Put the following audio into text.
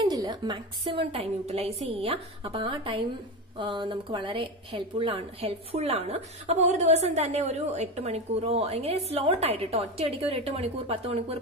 Maximum time utilise ചെയ്യുക. അപ്പോൾ ആ ടൈം നമുക്ക് വളരെ ഹെൽപ്ഫുള്ളാണ്. അപ്പോൾ ഒരു ദിവസം തന്നെ ഒരു 8 മണിക്കൂറോ ഇങ്ങനെ സ്ലോട്ടായിട്ട് കേട്ടോ, ഒറ്റയടിക്ക് ഒരു 8 മണിക്കൂർ 10 മണിക്കൂർ.